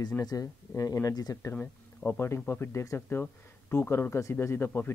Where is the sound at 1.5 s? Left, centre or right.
Left.